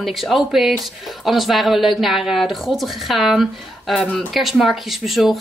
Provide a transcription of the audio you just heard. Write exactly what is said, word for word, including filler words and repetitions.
Niks open is. Anders waren we leuk naar uh, de grotten gegaan. Um, kerstmarktjes bezocht.